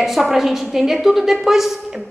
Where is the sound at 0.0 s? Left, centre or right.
Centre.